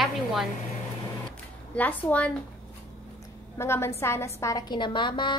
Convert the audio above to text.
Everyone. Last one. Mga mansanas para kina mama.